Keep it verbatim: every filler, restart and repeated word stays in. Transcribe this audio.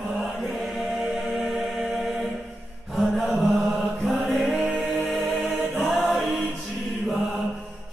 花は枯れ、大地は。